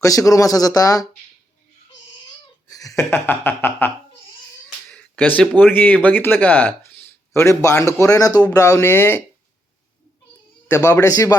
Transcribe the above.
कशी करू मसाज आता? कशी पोरगी बघितलं का? एवढे बांडकोर आहे ना तो ब्रावने, त्या बाबड्याशी.